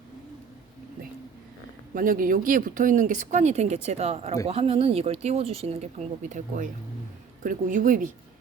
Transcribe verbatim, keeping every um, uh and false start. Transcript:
네. 만약에 여기에 붙어 있는 게 습관이 된 개체다라고 네. 하면은 이걸 띄워주시는 게 방법이 될 거예요. 그리고 UVB.